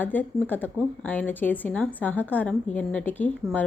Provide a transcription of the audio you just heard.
ఆధ్యాత్మికతకు ఆయన చేసిన సహకారం ఎన్నటికీ.